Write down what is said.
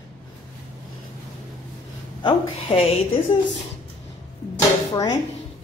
Okay, this is different.